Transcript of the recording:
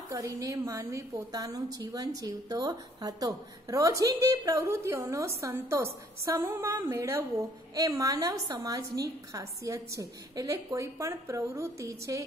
કરીને માનવી પોતાનું જીવન જીવતો હતો. રોજિંદી પ્રવૃત્તિઓનો સંતોષ સમૂહમાં મેળવવો એ માનવ સમાજની ખાસિયત છે. એટલે કોઈ પણ પ્રવૃત્તિ છે.